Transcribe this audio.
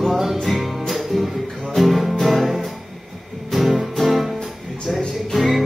ความจริงมันไม่ค่อยไป ในใจฉันคิด